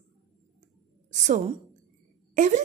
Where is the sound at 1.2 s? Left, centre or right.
Right.